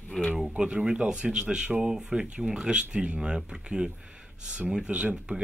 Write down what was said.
O contribuinte Alcides deixou, foi aqui um rastilho, não é? Porque se muita gente pegar